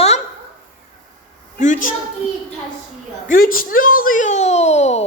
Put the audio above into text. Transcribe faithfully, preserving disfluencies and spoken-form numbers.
Güç Çok iyi taşıyor. Güçlü oluyor.